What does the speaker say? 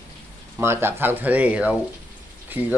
มาจากทางทะเลเรา ขี่รถ